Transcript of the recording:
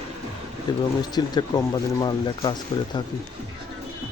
এবং স্টিলটেক কোম্পানির মাল নিয়ে কাজ করে থাকি।